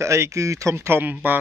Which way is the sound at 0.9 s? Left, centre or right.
Right.